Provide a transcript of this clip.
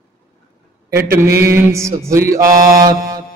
It means we are.